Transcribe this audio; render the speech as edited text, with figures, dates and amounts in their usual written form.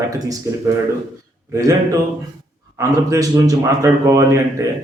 వెనక్కి తీసుకెళ్ళిపోయాడు. ప్రజెంట్ ఆంధ్రప్రదేశ్ గురించి మాట్లాడుకోవాలి అంటే.